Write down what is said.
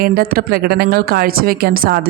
വേണ്ടത്ര പ്രകടനങ്ങൾ കാഴ്ചവെക്കാൻ സാധിച്ചു.